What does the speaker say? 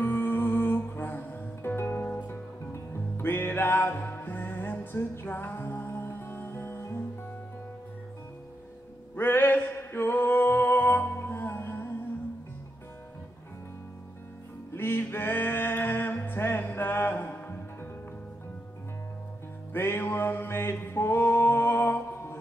Cry without a hand to dry. Raise your hands, leave them tender. They were made for.